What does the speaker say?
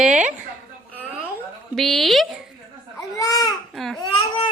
A B.